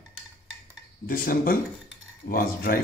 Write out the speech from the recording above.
This sample was dry.